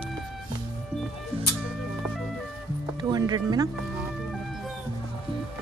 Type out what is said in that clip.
200 में ना।